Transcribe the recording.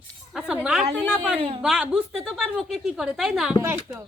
আচ্ছা, মারতে না পারি বা বুঝতে তো পারবো কে কি করে, তাই না? তাই তো।